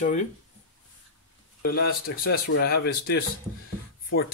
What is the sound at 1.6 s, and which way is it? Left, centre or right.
Speech, left.